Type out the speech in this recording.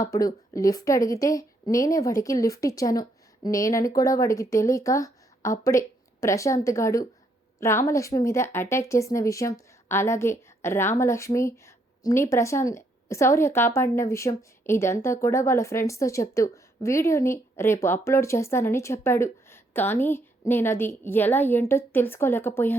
అప్పుడు లిఫ్ట్ అడిగితే నేనే వాడికి లిఫ్ట్ ఇచ్చాను. నేనని కూడా వాడికి తెలియక అప్పుడే ప్రశాంత్ గాడు రామలక్ష్మి మీద అటాక్ చేసిన విషయం, అలాగే రామలక్ష్మిని ప్రశాంత్ శౌర్య కాపాడిన విషయం ఇదంతా కూడా వాళ్ళ ఫ్రెండ్స్తో చెప్తూ వీడియోని రేపు అప్లోడ్ చేస్తానని చెప్పాడు. కానీ నేను అది ఎలా ఏంటో తెలుసుకోలేకపోయాను.